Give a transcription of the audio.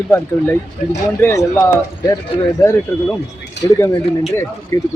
எதிர்பார்க்கவில்லை. இது போன்ற எல்லா டைரக்டர்களும் எடுக்க வேண்டும் என்று கேட்டுக்கொள்கிறேன்.